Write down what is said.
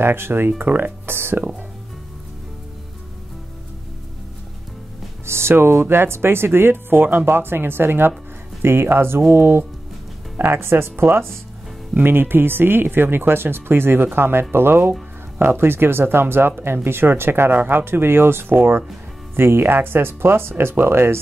Actually correct. So that's basically it for unboxing and setting up the Azulle Access Plus mini PC. If you have any questions, please leave a comment below. Please give us a thumbs up and be sure to check out our how-to videos for the Access Plus as well as